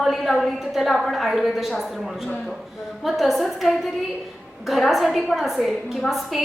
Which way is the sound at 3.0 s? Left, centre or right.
Centre.